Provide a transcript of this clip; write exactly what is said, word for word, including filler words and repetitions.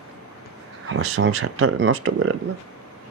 আমার সংসারটা নষ্ট করেন না।